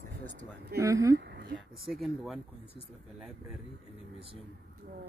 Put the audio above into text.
The first one. Yeah. The second one consists of a library and a museum.